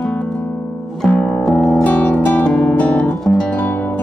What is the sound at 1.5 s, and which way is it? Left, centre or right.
Music, centre.